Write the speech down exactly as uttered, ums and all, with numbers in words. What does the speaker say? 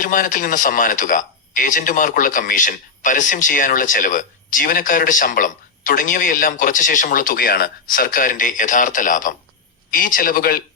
വരുമാനത്തിൽ നിന്ന് സമ്മാനത്തുക, ഏജന്റുമാർക്കുള്ള കമ്മീഷൻ, പരസ്യം ചെയ്യാനുള്ള ചെലവ്, ജീവനക്കാരുടെ ശമ്പളം തുടങ്ങിയവയെല്ലാം കുറച്ച ശേഷമുള്ള തുകയാണ് സർക്കാരിന്റെ യഥാർത്ഥ ലാഭം. ഈ ചെലവുകൾ.